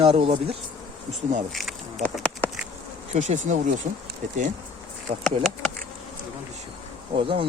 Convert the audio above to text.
Arı olabilir. Müslüm abi. Bak. Köşesine vuruyorsun peteğin. Bak şöyle. O zaman diş yok. O zaman.